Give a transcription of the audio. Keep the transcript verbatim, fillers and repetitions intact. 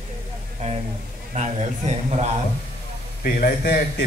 And నాకు తెలిసి ఏం రాదు, వీలైతే.